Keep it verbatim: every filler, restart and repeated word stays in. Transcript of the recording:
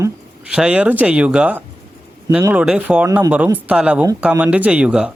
Share ചെയ്യുക. നിങ്ങളുടെ phone നമ്പറും സ്ഥലവും കമൻറ്റ് ചെയ്യുക.